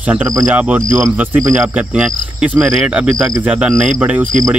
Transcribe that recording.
Central Punjab और जो हम वस्ती पंजाब कहते हैं, इसमें रेट अभी तक ज़्यादा नहीं बढ़े। उसकी बड़ी।